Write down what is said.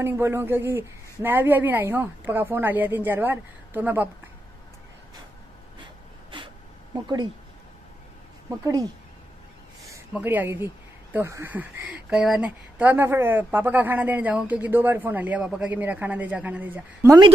Morning बोलूँ क्योंकि मैं अभी अभी नहीं हूँ, पापा का फोन आ लिया 3-4 बार, तो मैं पापा मकड़ी मकड़ी मकड़ी आ गई थी तो कोई बात नहीं। तो अब मैं पापा का खाना देने जाऊँ क्योंकि 2 बार फोन आ लिया पापा का कि मेरा खाना दे जा, खाना दे जा। मम्मी।